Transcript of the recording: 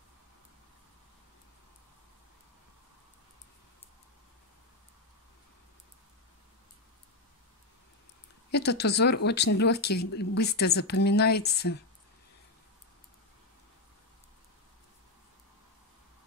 Этот узор очень легкий, быстро запоминается.